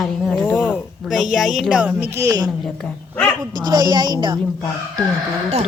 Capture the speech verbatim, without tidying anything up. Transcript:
ഓ, വയ്യായി ഉണ്ടോ ഉണ്ണിക്ക്? ഇവരൊക്കെ കുട്ടിക്ക് വയ്യായി ഉണ്ടോ? കോഴിയും പട്ടിയും.